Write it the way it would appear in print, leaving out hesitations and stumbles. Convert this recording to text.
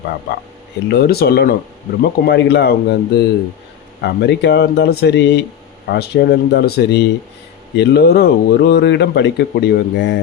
பாபா. எல்லோரும் சொல்லணும், பிரம்மகுமாரிகளாக அவங்க வந்து அமெரிக்காவாக இருந்தாலும் சரி, ஆஸ்திரேலியா இருந்தாலும் சரி, எல்லோரும் ஒரு ஒரு இடம் படிக்கக்கூடியவங்க.